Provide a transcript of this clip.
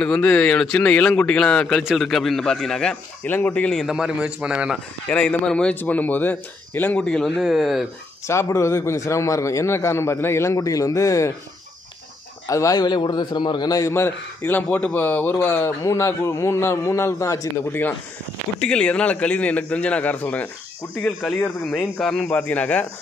எனக்கு வந்து என்னோட சின்ன இளங்குட்டிகள்லாம் கழிச்சல் இருக்குது அப்படின்னு பார்த்தீங்கன்னாக்கா, இளங்குட்டிகள் நீங்கள் இந்த மாதிரி முயற்சி பண்ண வேணாம். ஏன்னா இந்த மாதிரி முயற்சி பண்ணும்போது இளங்குட்டிகள் வந்து சாப்பிடுவது கொஞ்சம் சிரமமாக இருக்கும். என்ன காரணம் பார்த்தீங்கன்னா, இளங்குட்டிகள் வந்து அது வாய் வழியாக விடுறது சிரமமாக இருக்கும். ஏன்னா இது மாதிரி இதெல்லாம் போட்டு இப்போ ஒரு 3 நாள் தான் ஆச்சு இந்த குட்டிகள்லாம். குட்டிகள் எதனால் கழியுதுன்னு எனக்கு தெரிஞ்ச நான் காரணம் சொல்கிறேன். குட்டிகள் கழியறதுக்கு மெயின் காரணம்னு பார்த்தீங்கன்னாக்கா,